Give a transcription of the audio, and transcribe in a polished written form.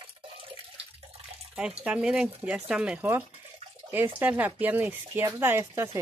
Ahí está, miren, ya está mejor. Esta es la pierna izquierda, esta se